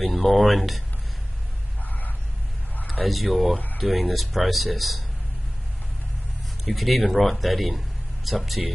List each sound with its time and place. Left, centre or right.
0.0 s speech: centre
1.9 s a sound: left
2.9 s speech: centre
6.6 s speech: centre